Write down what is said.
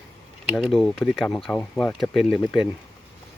แล้วก็ดูพฤติกรรมของเขาว่าจะเป็นหรือไม่เป็น